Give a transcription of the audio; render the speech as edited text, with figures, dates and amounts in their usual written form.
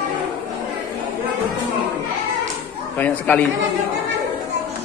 Banyak sekali.